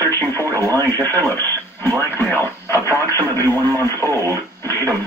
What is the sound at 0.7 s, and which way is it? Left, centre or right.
Speech, left.